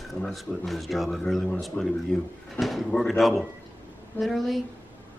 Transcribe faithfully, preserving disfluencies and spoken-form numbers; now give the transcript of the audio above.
I'm not splitting this job. I barely want to split it with you. We could work a double. Literally?